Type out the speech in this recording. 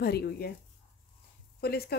भरी हुई है। फुल इसका।